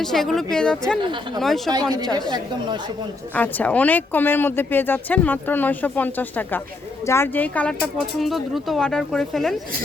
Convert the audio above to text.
সেগুলো পেয়ে যাচ্ছেন 950। একদম 950। আচ্ছা, অনেক কমের মধ্যে পেয়ে যাচ্ছেন মাত্র 950 টাকা। যার যেই কালারটা পছন্দ দ্রুত অর্ডার করে ফেলেন।